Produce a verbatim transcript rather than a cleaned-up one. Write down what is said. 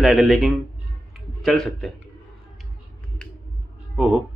Light है, लेकिन चल सकते हैं। ओहो।